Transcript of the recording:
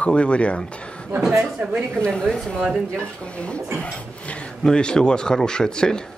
Вариант. Получается, вы рекомендуете молодым девушкам не мыться? Но если у вас хорошая цель,